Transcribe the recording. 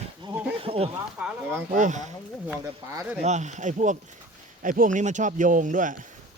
โอ้ ระวังปลานะห่วงแต่ปลาด้วยเนี่ย ไอ้พวกนี้มันชอบโยงด้วย